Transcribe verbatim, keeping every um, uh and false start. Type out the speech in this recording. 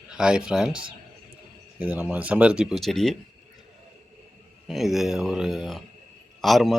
Hi friends, இது நம்ம செம்பருத்தி பூச்செடி. இது ஒரு ஆறு மாதம்.